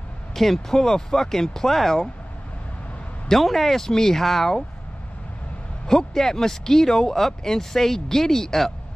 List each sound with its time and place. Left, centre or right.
0.3 s speech: centre
3.3 s speech: centre
5.9 s speech: centre